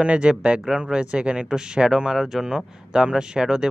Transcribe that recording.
যে ব্যাকগ্রাউন্ড রয়েছে এখানে একটু শ্যাডো মারার জন্য, তো আমরা শ্যাডো দেব।